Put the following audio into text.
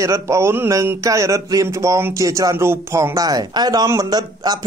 រិទ្ធប្អូននិងកាយរិទ្ធរៀមច្បងជាច្រើនរូបផងដែរ។ ឯកឧត្តមបណ្ឌិតអភិ